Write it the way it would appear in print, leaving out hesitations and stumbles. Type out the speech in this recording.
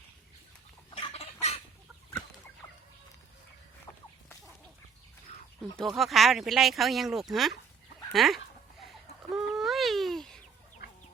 ตัวขาวๆนี่ไปไล่เขายังลูกฮะ ฮะ โอ้ย